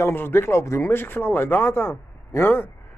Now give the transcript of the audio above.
Allemaal zo dik lopen doen, mis ik van allerlei data. Ja?